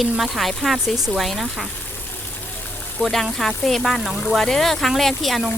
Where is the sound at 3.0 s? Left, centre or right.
Left.